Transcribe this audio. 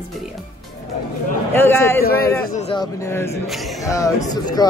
Video. Yo guys, right now. This is Albanez. Subscribe.